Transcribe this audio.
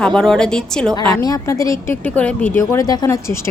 খাবার অর্ডার দিচ্ছিল, আর আমি আপনাদের একটু একটু করে ভিডিও করে দেখানোর চেষ্টা।